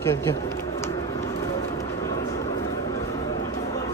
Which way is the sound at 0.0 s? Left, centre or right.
Centre.